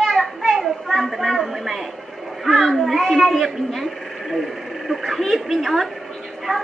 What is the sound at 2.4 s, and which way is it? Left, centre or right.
A man's voice, centre.